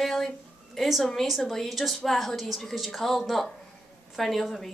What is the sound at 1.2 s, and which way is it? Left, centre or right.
A woman's voice, centre.